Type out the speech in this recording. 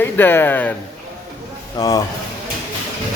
Jaden. Oh.